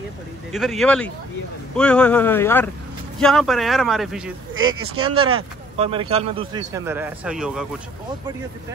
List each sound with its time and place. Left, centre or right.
0.5 s speech: centre
5.0 s a man's voice: centre